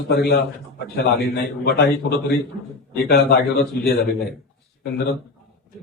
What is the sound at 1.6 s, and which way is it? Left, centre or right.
A man's voice, left.